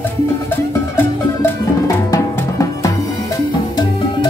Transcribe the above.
(no speech)